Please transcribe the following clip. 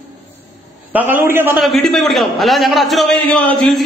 താൻ കള്ളു കുടിക്കാൻ തന്നെ വീട്ടിൽ പോയി കുടിക്കണം, അല്ലാതെ ഞങ്ങളുടെ അച്ഛനോ അമ്മയും ചികിത്സിക്കാൻ.